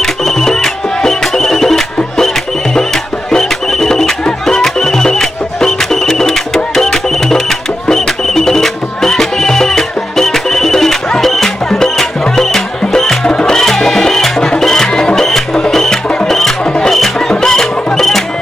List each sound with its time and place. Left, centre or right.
0.0 s music: centre
16.6 s music: centre
16.9 s music: centre